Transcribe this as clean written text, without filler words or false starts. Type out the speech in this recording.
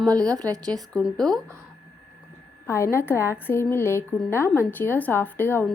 మామూలుగా ఫ్రై చేసుకుంటూ పైన క్రాక్స్ ఏమీ లేకుండా మంచిగా సాఫ్ట్గా.